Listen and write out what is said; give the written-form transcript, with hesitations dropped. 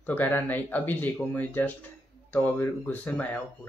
तो कह रहा नहीं अभी देखो मैं जस्ट, तो अभी गुस्से में आया वो पूरा।